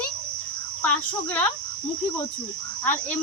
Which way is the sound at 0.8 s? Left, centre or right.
Centre.